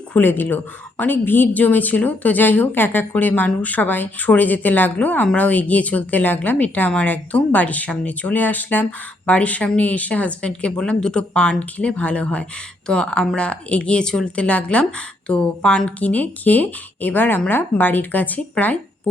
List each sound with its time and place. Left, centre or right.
0.1 s a woman's voice: centre